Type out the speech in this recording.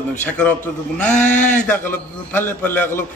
Shakarobni dedim, mayda qilib, palla palla qilib.